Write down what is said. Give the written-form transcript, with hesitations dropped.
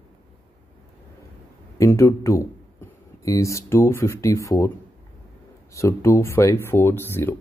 into 2 is 254. So 2540.